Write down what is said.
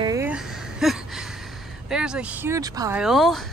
There's a huge pile.